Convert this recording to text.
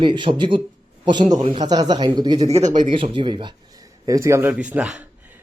সবজি খুব পছন্দ করেন, কাঁচা কাঁচা খাইন, গতিকে যেদিকে দেখবা এদিকে সবজি পাইবা। এই হচ্ছে আমরা বিছনা।